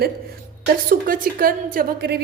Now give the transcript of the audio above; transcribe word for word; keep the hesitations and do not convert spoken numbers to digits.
तर सुकं चिकन जेव्हा ग्रेव्ही.